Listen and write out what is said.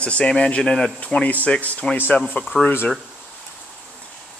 It's the same engine in a 26, 27 foot cruiser.